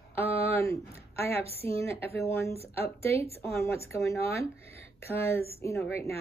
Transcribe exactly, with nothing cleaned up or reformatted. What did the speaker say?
Um, I have seen everyone's updates on what's going on, 'cause, you know, right now.